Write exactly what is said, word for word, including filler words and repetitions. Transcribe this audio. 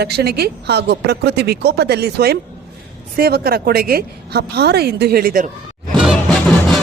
ರಕ್ಷಣೆಗೆ ಹಾಗೂ ಪ್ರಕೃತಿ ವಿಕೋಪದಲ್ಲಿ ಸ್ವಯಂ ಸೇವಕರ ಕೊಡುಗೆ ಅಪಾರ ಎಂದು ಹೇಳಿದರು.